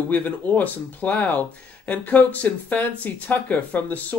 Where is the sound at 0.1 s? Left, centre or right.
Left.